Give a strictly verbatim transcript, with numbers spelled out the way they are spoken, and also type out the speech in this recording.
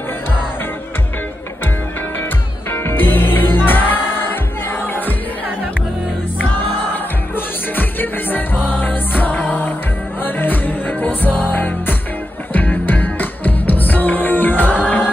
Bilmem ne oldu aramızda, bu ışık ikimize varsa arayı bozar. Uzun.